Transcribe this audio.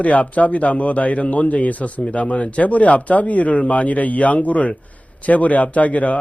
앞잡이다 뭐다 이런 논쟁이 있었습니다만 재벌의 앞잡이를 만일에 이한구를 재벌의 앞잡이라.